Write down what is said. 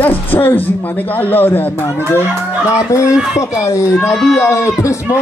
That's Jersey, my nigga. I love that, my nigga. Know what I mean? Fuck out of here. Now we out here piss more.